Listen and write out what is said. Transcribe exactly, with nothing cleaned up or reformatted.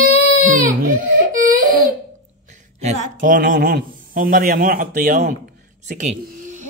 هات. هون هون هون هون مريم، هون حطيها هون، امسكي.